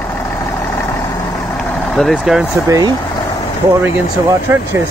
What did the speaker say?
that is going to be pouring into our trenches.